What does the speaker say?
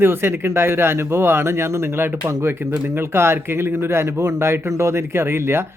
ദിവസം എനിക്കുണ്ടായ ഒരു അനുഭവമാണ് ഞാൻ നിങ്ങളായിട്ട് പങ്കുവെക്കുന്നത്. നിങ്ങൾക്ക് ആർക്കെങ്കിലും ഇങ്ങനെ ഒരു അനുഭവം ഉണ്ടായിട്ടുണ്ടോ എന്ന് എനിക്കറിയില്ല.